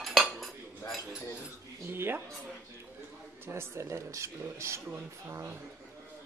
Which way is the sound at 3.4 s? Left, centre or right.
Right.